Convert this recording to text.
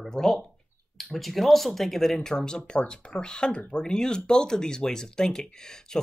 Over whole. But you can also think of it in terms of parts per hundred. We're going to use both of these ways of thinking. So